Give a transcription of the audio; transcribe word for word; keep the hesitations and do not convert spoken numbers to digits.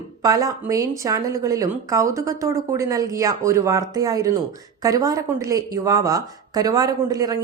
പല മെയിൻ ചാനലുകളിലും കൗതുകത്തോടു കൂടി നൽകിയ ഒരു വാർത്തയായിരുന്നു കരുവാരക്കുണ്ടിലെ യുവാവ് കരുവാരക്കുണ്ടിലിറങ്ങി.